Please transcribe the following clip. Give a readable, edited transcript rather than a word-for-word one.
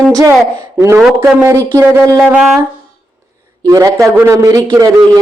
என்ற நோக்கம் இருக்கிறதல்லவா? இரக்க குணம் இருக்கிறது.